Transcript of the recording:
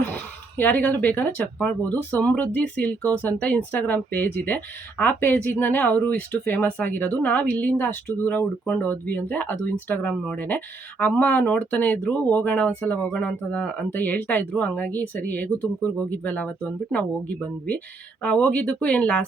ಯಾರಿಗಾದ್ರೂ ಬೇಕಂದ್ರೆ ಚೆಕ್ ಮಾಡ್ಬೋದು. ಸಮೃದ್ಧಿ ಸಿಲ್ಕ್ ಹೌಸ್ ಅಂತ ಇನ್ಸ್ಟಾಗ್ರಾಮ್ ಪೇಜ್ ಇದೆ. ಆ ಪೇಜಿಂದನೇ ಅವರು ಇಷ್ಟು ಫೇಮಸ್ ಆಗಿರೋದು. ನಾವು ಇಲ್ಲಿಂದ ಅಷ್ಟು ದೂರ ಹುಡ್ಕೊಂಡು ಹೋದ್ವಿ ಅಂದರೆ ಅದು ಇನ್ಸ್ಟಾಗ್ರಾಮ್ ನೋಡೇನೆ. ಅಮ್ಮ ನೋಡ್ತಾನೆ ಇದ್ರು, ಹೋಗೋಣ ಒಂದ್ಸಲ ಹೋಗೋಣ ಅಂತ ಅಂತ ಹೇಳ್ತಾ ಇದ್ರು. ಹಂಗಾಗಿ ಸರಿ, ಹೇಗೂ ತುಮಕೂರ್ಗೆ ಹೋಗಿದ್ವಲ್ಲ ಅವತ್ತು ಅಂದ್ಬಿಟ್ಟು ನಾವು ಹೋಗಿ ಬಂದ್ವಿ. ಹೋಗಿದ್ದಕ್ಕೂ ಏನು ಲಾಸ್.